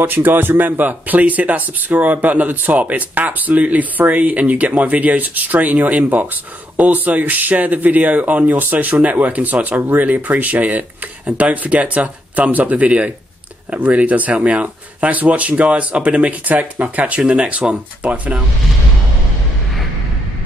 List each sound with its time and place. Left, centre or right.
0.0 s speech: right